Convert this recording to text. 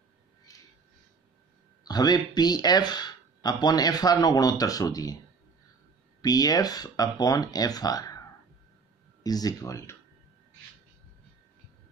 હવે PF upon એફઆરનો ગુણોત્તર શોધીએ. PF upon FR is equal to.